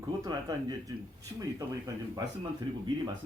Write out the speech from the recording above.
그것도 약간 이제 좀 신문이 있다 보니까 이제 말씀만 드리고 미리 말씀.